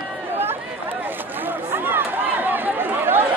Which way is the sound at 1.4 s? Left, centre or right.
Right.